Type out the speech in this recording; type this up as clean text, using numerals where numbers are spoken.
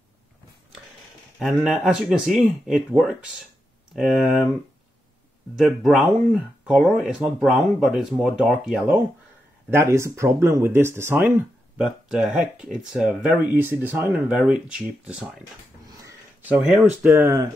And as you can see, it works. The brown color is not brown, but it's more dark yellow. That is a problem with this design, but heck, it's a very easy design and very cheap design. So here is the